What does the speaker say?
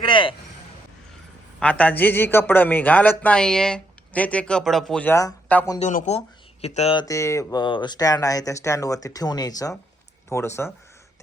इकडे. आता जी जी कपडं मी घालत नाहीये ते ते कपडं पूजा टाकून देऊ नको. इथं ते स्टँड आहे, त्या स्टँडवरती ठेवून यायचं थोडंसं.